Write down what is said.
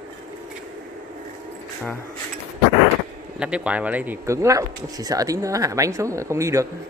Lắp tiếp quả vào đây thì cứng lắm, chỉ sợ tí nữa hạ bánh xuống không đi được.